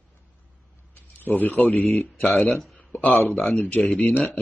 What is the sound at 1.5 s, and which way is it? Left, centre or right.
Speech, left.